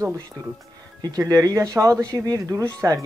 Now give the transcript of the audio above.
Oluşturur. Fikirleriyle çağ dışı bir duruş sergiler.